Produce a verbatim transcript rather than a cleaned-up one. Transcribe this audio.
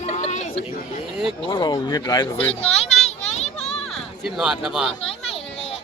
อีก โอ้ยเราเงินหลายสุดเลย น้อยไหมไงพ่อ สิ้นหลอดนะบ่ น้อยไหมนั่นแหละ